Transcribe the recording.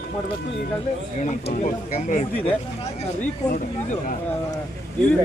ಮಾಡಬೇಕು. ಈಗಾಗಲೇ ಮುಗಿದಿದೆ. ರೀಕೌಂಟಿಂಗ್ ಇದು.